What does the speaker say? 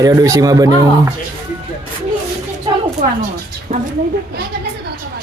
ડોશીમાં બન્યું. મૂકવાનું.